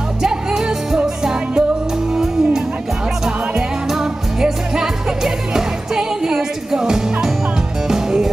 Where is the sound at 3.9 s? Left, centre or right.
Centre.